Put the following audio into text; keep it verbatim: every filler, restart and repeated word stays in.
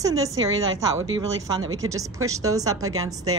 In this area that I thought would be really fun that we could just push those up against there.